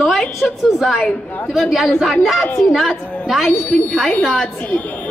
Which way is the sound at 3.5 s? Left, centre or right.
Left.